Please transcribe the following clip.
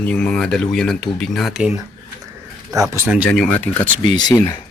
Yung mga daluyan ng tubig natin. Tapos nandyan yung ating catch basin.